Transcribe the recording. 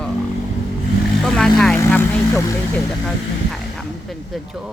ก็มาถ่ายทำให้ชมเฉยๆแล้วก็ถ่ายทำให้เพื่อนๆช